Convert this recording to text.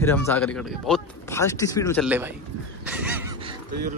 फिर हमसे आगे निकल गए, बहुत फास्ट स्पीड में चल रहे भाई। तो।